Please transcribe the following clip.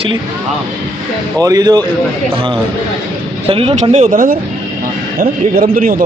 Chilli. हाँ। और ये जो हाँ सैंडविच तो ठंडे होता है ना सर, है ना, ये गर्म तो नहीं होता।